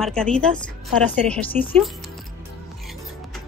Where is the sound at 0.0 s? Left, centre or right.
Centre.